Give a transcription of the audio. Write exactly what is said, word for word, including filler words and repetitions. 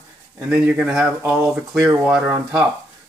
And then you're gonna have all the clear water on top.